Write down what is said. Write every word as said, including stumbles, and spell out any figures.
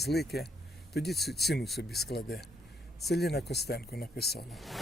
Безлике, тоді ціну собі складе. Це Ліна Костенко написала.